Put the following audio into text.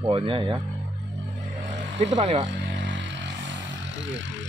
Pohonnya ya. Itu Pak nih Pak.